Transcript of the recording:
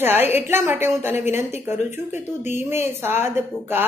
જાય એટલા માટે હું તને વિનંતી કરું છું કે તું ધીમે સાદ પુકાર.